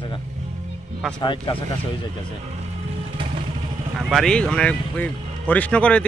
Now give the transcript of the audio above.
টাকা। 60 কাছাকাছি হয়ে যাইতেছে। আর বাড়ি মানে ওই হরিশনগরের।